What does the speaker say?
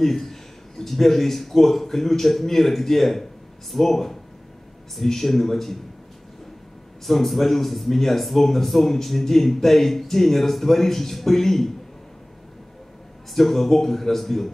У тебя же есть код, ключ от мира, где слово — священный мотив. Сон свалился с меня, словно в солнечный день, тает тень, растворившись в пыли. Стекла в окнах разбил.